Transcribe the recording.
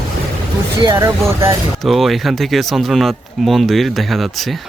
তো এখান থেকে চন্দ্রনাথ মন্দির দেখা যাচ্ছে।